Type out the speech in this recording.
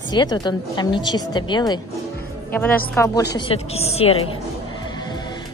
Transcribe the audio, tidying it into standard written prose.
Цвет, вот он прям не чисто белый. Я бы даже сказала, больше все-таки серый.